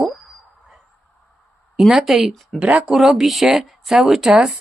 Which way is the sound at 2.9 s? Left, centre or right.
Centre.